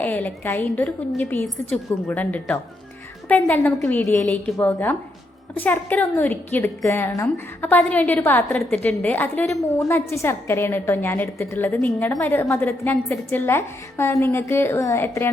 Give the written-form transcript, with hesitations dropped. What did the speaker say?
ഏലക്കായ ഉണ്ട്, ഒരു കുഞ്ഞു പീസ് ചുക്കും കൂടെ ഉണ്ട് കേട്ടോ. അപ്പോൾ എന്തായാലും നമുക്ക് വീഡിയോയിലേക്ക് പോകാം. അപ്പോൾ ശർക്കര ഒന്ന് ഉരുക്കിയെടുക്കണം. അപ്പോൾ അതിനുവേണ്ടി ഒരു പാത്രം എടുത്തിട്ടുണ്ട്. അതിലൊരു 3 അച്ച് ശർക്കരയാണ് കേട്ടോ ഞാൻ എടുത്തിട്ടുള്ളത്. നിങ്ങളുടെ മധുരത്തിനനുസരിച്ചുള്ള നിങ്ങൾക്ക് എത്രയാണ്.